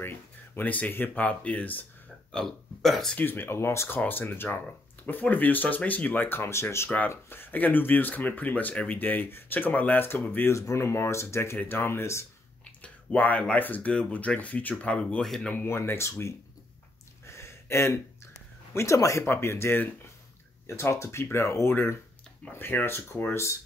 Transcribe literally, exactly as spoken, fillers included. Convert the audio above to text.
When they say hip hop is, a, excuse me, a lost cause in the genre. Before the video starts, make sure you like, comment, share, and subscribe. I got new videos coming pretty much every day. Check out my last couple of videos, Bruno Mars, A Decade of Dominance, Why Life is Good with Drake and Future probably will hit number one next week. And when you talk about hip hop being dead, you talk to people that are older, my parents, of course.